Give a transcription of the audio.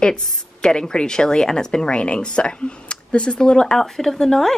It's getting pretty chilly and it's been raining, so this is the little outfit of the night.